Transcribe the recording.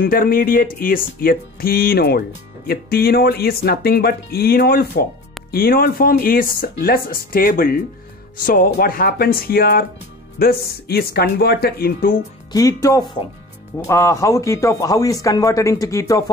Intermediate is ethenol. Ethenol is nothing but enol form. Enol form is less stable. So what happens here? This is converted into keto form. How is converted into keto form?